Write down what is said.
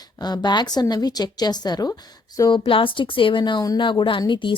Bags అన్నవి check చేస్తారు. So plastics ఏమైనా ఉన్నా కూడా అన్నీ.